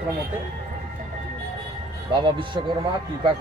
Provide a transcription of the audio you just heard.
মতে বাবা বিশ্বকর্মা কৃপা।